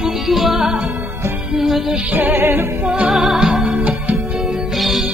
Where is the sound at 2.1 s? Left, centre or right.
Right.